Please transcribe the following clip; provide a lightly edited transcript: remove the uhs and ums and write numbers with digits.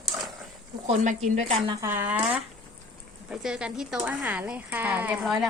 ทุกคนมากินด้วยกันนะคะ ไปเจอกันที่โต๊ะอาหารเลยค่ะ ค่ะ เรียบร้อยแล้ว